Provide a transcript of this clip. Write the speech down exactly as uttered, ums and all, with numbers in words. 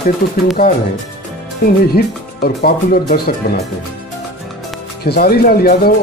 तो फिल्मकार हैं, उन्हें हिट और पॉपुलर दर्शक बनाते हैं। खेसारी लाल यादव।